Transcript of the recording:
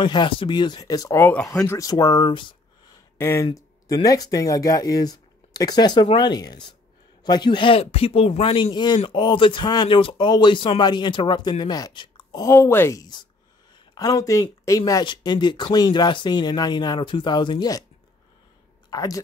Has to be, it's all 100 swerves. And the next thing I got is excessive run-ins. Like, you had people running in all the time. There was always somebody interrupting the match. Always. I don't think a match ended clean that I've seen in 99 or 2000 yet.